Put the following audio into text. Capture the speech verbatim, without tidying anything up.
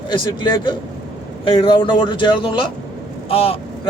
എക്സിറ്റിലേക്ക് round ബോട്ടിൽ ചേർന്നുള്ള ആ.